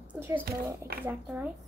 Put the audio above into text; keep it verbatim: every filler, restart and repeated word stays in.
Here's my X-Acto knife.